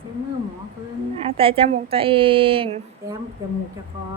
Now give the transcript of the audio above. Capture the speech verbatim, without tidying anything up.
ใช้มือหมอเพิ่น อ่ะแต่จมูกตัวเอง แต้มจมูกจะคอ